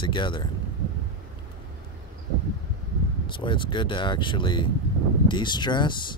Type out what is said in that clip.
Together. That's why it's good to actually de-stress.